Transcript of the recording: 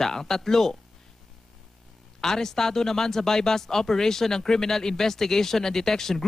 Ang tatlo. Arestado naman sa buy-bust operation ng Criminal Investigation and Detection Group.